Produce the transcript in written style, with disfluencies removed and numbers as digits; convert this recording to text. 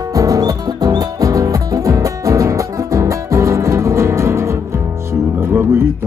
Si una guaguita.